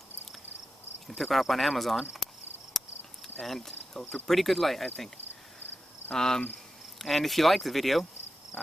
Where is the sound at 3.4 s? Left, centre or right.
Centre.